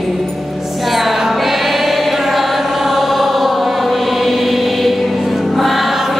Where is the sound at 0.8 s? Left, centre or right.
Centre.